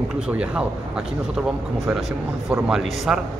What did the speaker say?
Incluso viajado. Aquí nosotros vamos, como federación, vamos a formalizar.